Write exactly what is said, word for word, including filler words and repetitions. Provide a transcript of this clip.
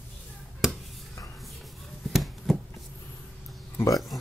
But